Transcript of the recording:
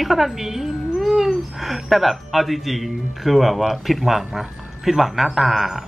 ขนาดนี้ แต่แบบเอาจริงๆ คือแบบว่าผิดหวังนะผิดหวังหน้าตา